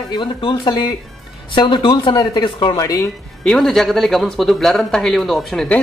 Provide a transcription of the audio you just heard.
ಈ ಒಂದು ಟೂಲ್ಸ್ ಅಲ್ಲಿ ಒಂದು ಟೂಲ್ಸ್ ಅನ್ನ ರೀತಿಯಾಗಿ ಸ್ಕ್ರೋಲ್ ಮಾಡಿ ಈ ಒಂದು ಜಾಗದಲ್ಲಿ ಗಮನಿಸಬಹುದು ಬ್ಲರ್ ಅಂತ ಹೇಳಿ ಒಂದು ಆಪ್ಷನ್ ಇದೆ.